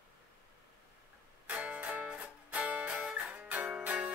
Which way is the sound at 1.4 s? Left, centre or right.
Right.